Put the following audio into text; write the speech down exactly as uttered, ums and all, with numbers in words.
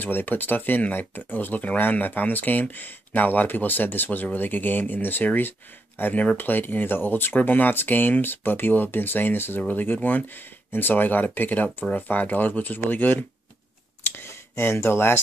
Where they put stuff in, and I was looking around and I found this game. Now, a lot of people said this was a really good game in the series. I've never played any of the old Scribblenauts games, but people have been saying this is a really good one, and so I got to pick it up for a five dollars, which was really good. And the last